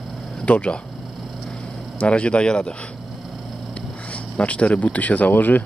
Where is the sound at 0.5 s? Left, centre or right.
Left.